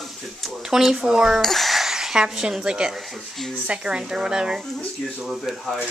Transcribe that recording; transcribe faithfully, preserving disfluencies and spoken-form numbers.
twenty-four captions like at Securant or whatever. A little bit higher.